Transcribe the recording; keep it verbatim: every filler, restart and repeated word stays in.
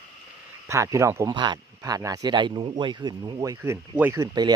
พลาดพี่น้องผมพลาดพลาดน่าเสียดายหนูอ้วยขึ้นหนูอ้วยขึ้นอ้วยขึ้นไปแล้ว